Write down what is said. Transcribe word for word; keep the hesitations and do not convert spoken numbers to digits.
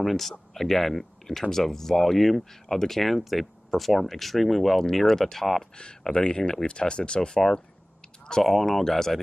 Again, in terms of volume of the cans, they perform extremely well, near the top of anything that we've tested so far. So all in all, guys, I think